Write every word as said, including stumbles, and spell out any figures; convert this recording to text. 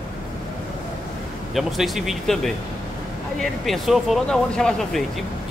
Já mostrei esse vídeo também. Aí ele pensou, falou, não, vou deixar mais pra frente.